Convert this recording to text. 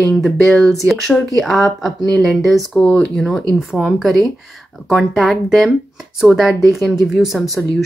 Paying the bills. Make sure कि आप अपने lenders को inform करें, contact them so that they can give you some solution.